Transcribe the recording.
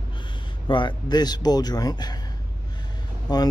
Right, this ball joint on